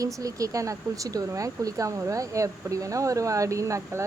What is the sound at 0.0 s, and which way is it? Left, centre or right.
A woman's voice, right.